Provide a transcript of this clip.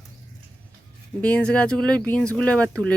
Beans গাছগুলো, বিনসগুলো এবার তুলে।